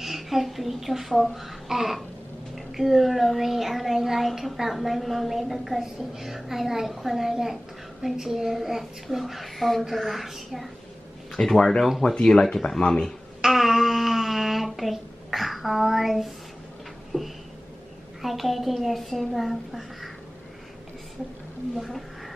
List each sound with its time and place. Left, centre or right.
0.0 s a child's voice: centre
11.3 s speech: centre
13.4 s a woman's voice: centre
17.1 s a sound: centre
18.2 s a woman's voice: centre
21.7 s a woman's voice: centre